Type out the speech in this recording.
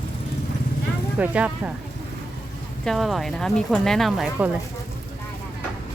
ก๋วยจั๊บค่ะ เจ้าอร่อยนะคะ มีคนแนะนำหลายคนเลย